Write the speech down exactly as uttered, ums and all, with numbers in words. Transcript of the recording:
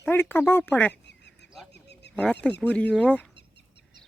તડકો બહુ પડે. વાતું પૂરી હો.